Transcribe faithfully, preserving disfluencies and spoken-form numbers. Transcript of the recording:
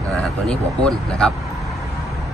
อ่าตัวนี้หัวพ่นนะครับ